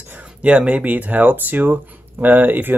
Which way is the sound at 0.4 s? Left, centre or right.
Right.